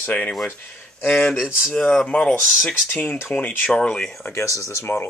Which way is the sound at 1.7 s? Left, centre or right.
Left.